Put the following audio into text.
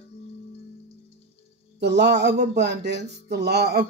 The law of abundance, the law of